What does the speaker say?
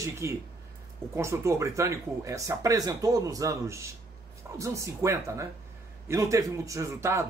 Que o construtor britânico se apresentou nos anos 50, né? E não teve muitos resultados.